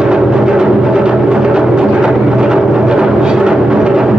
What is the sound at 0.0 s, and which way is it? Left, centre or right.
Music, centre.